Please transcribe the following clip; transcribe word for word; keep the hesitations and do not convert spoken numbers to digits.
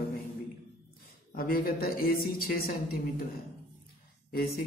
कहीं भी। अब ये कहता है ए सी छः सेंटीमीटर है, ए सी।